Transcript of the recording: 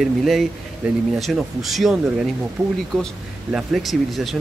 Milei, la eliminación o fusión de organismos públicos, la flexibilización.